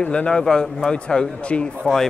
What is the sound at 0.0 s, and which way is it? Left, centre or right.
A man's voice, left.